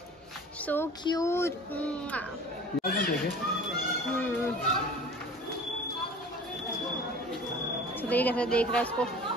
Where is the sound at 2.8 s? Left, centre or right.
Left.